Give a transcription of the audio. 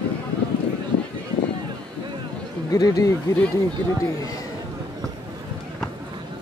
Giridih, Giridih, Giridih.